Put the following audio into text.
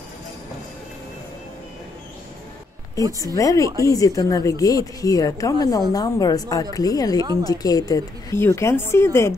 It's very easy to navigate here, terminal numbers are clearly indicated. You can see the